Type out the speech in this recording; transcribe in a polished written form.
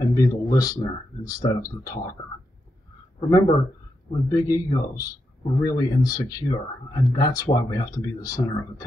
And be the listener instead of the talker. Remember, with big egos, we're really insecure, and that's why we have to be the center of attention.